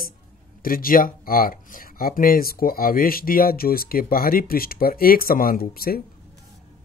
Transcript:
त्रिज्या R। आपने इसको आवेश दिया जो इसके बाहरी पृष्ठ पर एक समान रूप से।